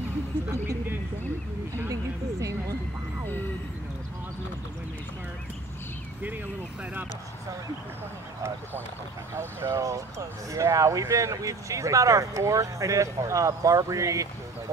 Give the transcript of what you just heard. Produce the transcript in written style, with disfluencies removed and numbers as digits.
So that we did, I think it's the same one. Food, you know, positive, but when they start getting a little fed up. 20. So yeah, she's about our fourth, fifth Barbary.